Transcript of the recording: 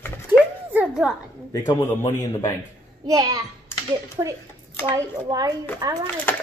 Give me the gun. They come with a money in the bank. Yeah. Put it. Why? Why you? I want to.